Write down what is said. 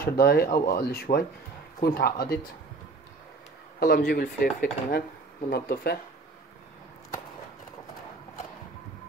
10 دقايق أو أقل شوي تكون تعقدت. هلا بنجيب الفليفلة كمان بننظفها.